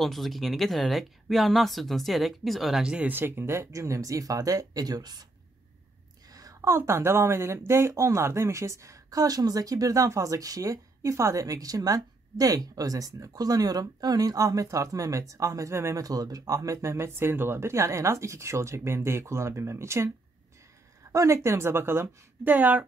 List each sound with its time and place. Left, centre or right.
0.0 s speech: centre
3.1 s speech: right
6.3 s a sound: right
6.8 s speech: right
16.0 s speech: right
21.1 s speech: right